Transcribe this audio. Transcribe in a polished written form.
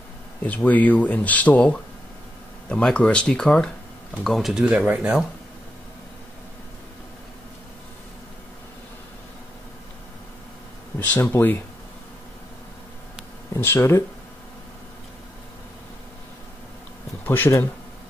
Is where you install the micro SD card. I'm going to do that right now. You simply insert it and push it in.